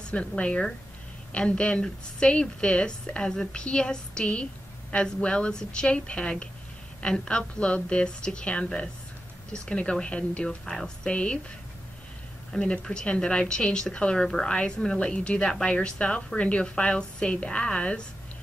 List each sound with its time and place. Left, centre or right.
0.1 s a woman's voice: centre
12.5 s a woman's voice: centre